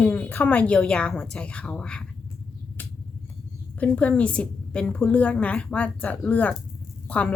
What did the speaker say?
เข้ามาเยียวยาหัวใจเขาอะค่ะ เพื่อนๆมีสิทธิ์เป็นผู้เลือกนะ ว่าจะเลือกความ